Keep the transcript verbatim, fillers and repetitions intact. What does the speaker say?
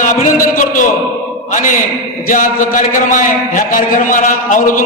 अभिनंदन करतो आणि जे आज कार्यक्रम आहे, ह्या कार्यक्रमाला आवर्जून.